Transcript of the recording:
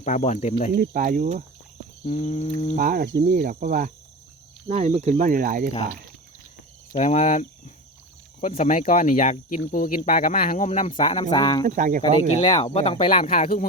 ปลาบ่อนเต็มเลย นี่ปลาอยู่ อืม ปลาน่ะสิมีดอกเพราะว่าน่าจะมันขึ้นบ้านหลายๆเด้ปลา แสดงว่า คนสมัยก่อนนี่อยากกินปูกินปลากับมาหางมน้ำสะน้ำสาง น้ำสาง ก็ได้กินแล้วบ่ต้องไปร้านค้าคือ